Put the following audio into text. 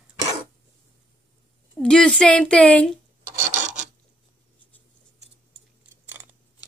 Do the same thing.